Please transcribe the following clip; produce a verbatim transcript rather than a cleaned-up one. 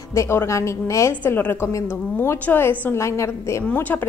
De Organic Nails, te lo recomiendo mucho, es un liner de mucha